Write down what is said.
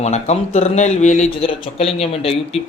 வணக்கம். திருநெல்வேலி ஜோதிடர் சொக்கலிங்கம் என்ற யூடியூப்.